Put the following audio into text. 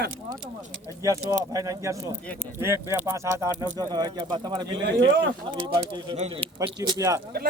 1100 ભાઈ, 1100. 1, 2, 5, 7, 8, 9, 10, 11, 12. તમારે બિલ 22, 23, 25 રૂપિયા.